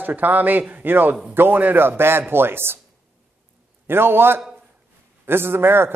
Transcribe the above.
Tommy, going into a bad place. You know what? This is America.